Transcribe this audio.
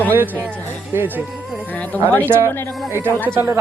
হয়েছে, পেয়েছে। হ্যাঁ, তো ঘরই ছিল না এরকম একটা। এটা হচ্ছে তাহলে।